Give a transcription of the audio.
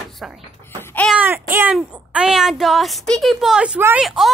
Sorry. And Sticky Ball is right.